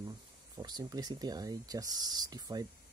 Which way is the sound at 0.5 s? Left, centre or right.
Centre.